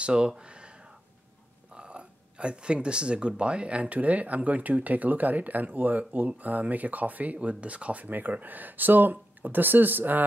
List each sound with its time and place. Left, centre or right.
0.0 s speech: right